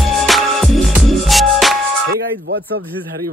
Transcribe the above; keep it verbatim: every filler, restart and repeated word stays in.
Hey guys, what's up? This is Hari.